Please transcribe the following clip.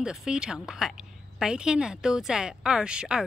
的非常快，白天呢都在22。